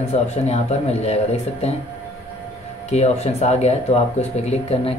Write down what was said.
Option यहाँ पर मिल जाएगा। देख सकते हैं कि ये ऑप्शन आ गया है, तो आपको इस पर क्लिक करना है।